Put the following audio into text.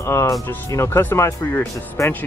Just, you know, customized for your suspension.